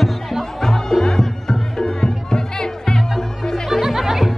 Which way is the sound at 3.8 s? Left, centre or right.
Centre.